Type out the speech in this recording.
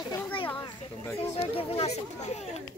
I think they are. I think they're giving us a play.